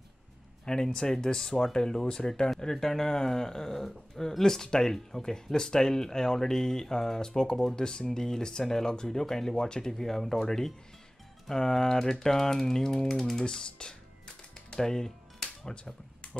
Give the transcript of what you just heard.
And inside this, what I'll do is return a ListTile. Okay, ListTile, I already spoke about this in the lists and dialogues video. Kindly watch it if you haven't already. Return new list tile. What's happened?